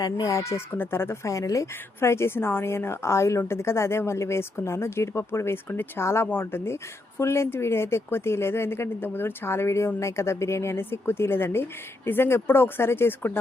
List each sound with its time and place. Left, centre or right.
0.0 s speech: left